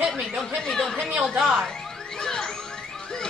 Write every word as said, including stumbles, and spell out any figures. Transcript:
Hit me, don't hit me, don't hit me, I'll die.